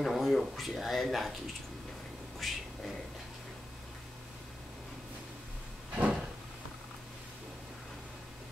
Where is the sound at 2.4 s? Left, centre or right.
Centre.